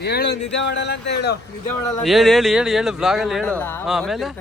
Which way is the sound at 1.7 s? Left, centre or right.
Centre.